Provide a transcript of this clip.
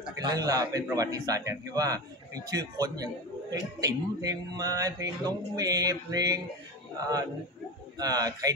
เป็นเรื่องราวเป็นประวัติศาสตร์อย่างที่ว่าเป็นชื่อคนอย่างเพลงติ๋มเพลงไม้เพลงน้องเมย์เพลง ใคร